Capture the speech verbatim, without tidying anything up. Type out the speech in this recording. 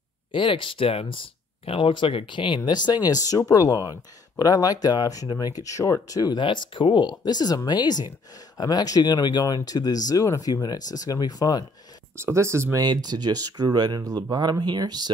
It extends. Kind of looks like a cane. This thing is super long, but I like the option to make it short too. That's cool. This is amazing. I'm actually gonna be going to the zoo in a few minutes. This is gonna be fun. So this is made to just screw right into the bottom here. So